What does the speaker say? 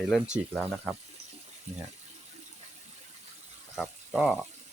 เริ่มฉีกแล้วนะครับ เนี่ย ครับก็